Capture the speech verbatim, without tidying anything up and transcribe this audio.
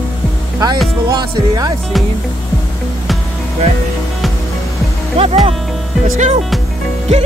Highest velocity I've seen. But come on, bro. Let's go. Get